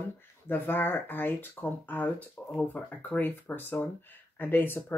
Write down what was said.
De waarheid komt uit over een Kreeft persoon. En deze persoon.